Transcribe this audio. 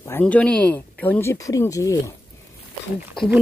완전히 변지 풀인지 구분이.